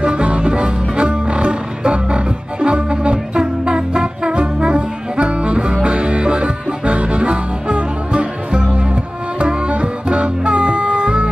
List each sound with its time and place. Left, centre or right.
0.0 s music: right